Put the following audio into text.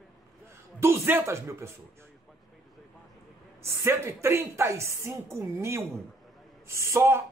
200 mil pessoas. 135 mil só.